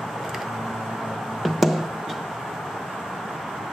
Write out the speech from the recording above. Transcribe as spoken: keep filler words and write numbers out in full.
(no speech)